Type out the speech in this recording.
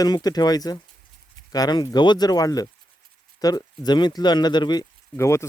मुक्त ठेवायचं, कारण गवत जर वाढलं तर जमिनीतलं अन्नद्रव्ये गवतच.